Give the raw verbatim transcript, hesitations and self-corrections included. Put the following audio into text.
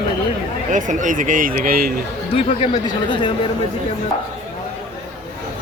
দেখছেন এই জায়গায় এই জায়গায় এই যে। দুই ফাঁকে আমরা দিছি। এর মধ্যে।